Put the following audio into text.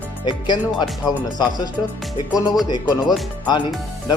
9158668989 आणि.